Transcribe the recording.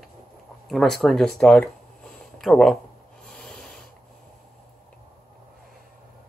And my screen just died. Oh well.